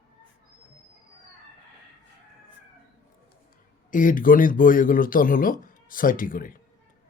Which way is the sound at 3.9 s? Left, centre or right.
Left.